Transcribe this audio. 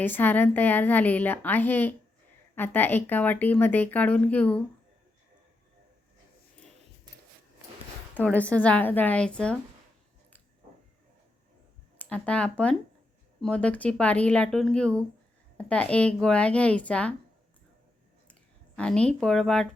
सारण तयार झालेलं आहे. आता एका वाटीमध्ये काढून घेऊ. थोडंसं जाळ दळायचं. आता आपण मोदकची पारी लाटून घेऊ. आता एक गोळा घ्यायचा आणि पोळपाट.